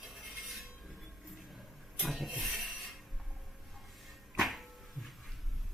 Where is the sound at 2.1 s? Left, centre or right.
Centre.